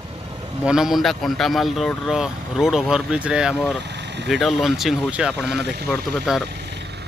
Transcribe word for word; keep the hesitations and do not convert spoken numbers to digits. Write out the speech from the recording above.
Manamunda Kantamal ରୋଡ଼ର road ଓଭରବ୍ରିଜ୍ରେ ଆମର ଗିଡର launching ହେଉଛି। ଆପଣମାନେ ଦେଖିପାରୁଥିବେ ତାର।